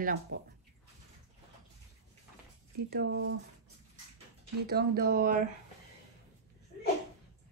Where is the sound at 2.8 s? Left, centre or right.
Right.